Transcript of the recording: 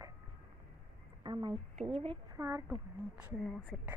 My favorite flower, don't need, she knows it.